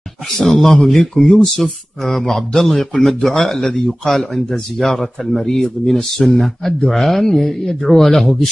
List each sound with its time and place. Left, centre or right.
0.3 s a man's voice: centre
1.1 s speech: centre
1.4 s a man's voice: centre